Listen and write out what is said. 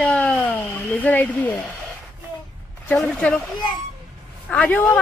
Laser light भी है। चलो फिर चलो, आ जाओ।